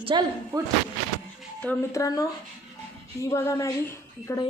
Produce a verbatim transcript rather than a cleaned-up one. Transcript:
चल उठ. तर मित्रांनो, ही बघा मॅगी इकडे.